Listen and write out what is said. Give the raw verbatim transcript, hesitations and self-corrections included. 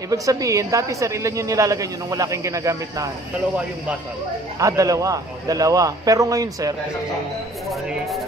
Ibig sabihin, dati sir, ilan yung nilalagay nyo nung wala kayong ginagamit na ano? Dalawa yung bakal. Ah, dalawa. Dalawa. Pero ngayon sir, Bali,